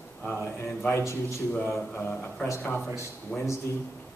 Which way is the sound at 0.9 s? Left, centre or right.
Left.